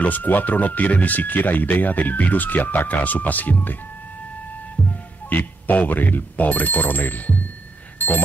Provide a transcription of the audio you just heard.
Los cuatro no tienen ni siquiera idea del virus que ataca a su paciente. Y pobre el pobre coronel.